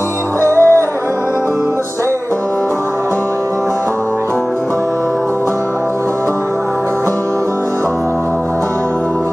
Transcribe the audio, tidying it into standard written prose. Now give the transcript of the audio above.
Leaving the same.